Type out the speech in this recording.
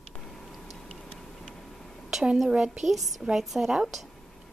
Turn the red piece right side out.